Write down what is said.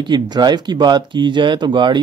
की ड्राइव की बात की जाए तो गाड़ी।